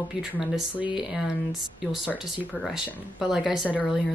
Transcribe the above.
Help you tremendously and you'll start to see progression. But like I said earlier